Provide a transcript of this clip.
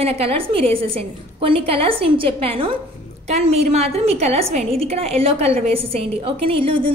Colours మీరు వేసేసేయండి. కొన్ని కలర్స్ నేను చెప్పాను కానీ మీరు మాత్రం మీ కలర్స్ వేయండి. ఇది ఇక్కడ ఎల్లో కలర్ వేసేసేయండి. ఓకేనా? ఇల్లు ఇది.